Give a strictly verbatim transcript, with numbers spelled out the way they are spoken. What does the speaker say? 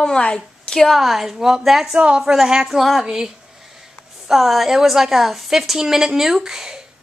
Oh my god. Well, that's all for the hacked lobby. Uh, it was like a fifteen minute nuke.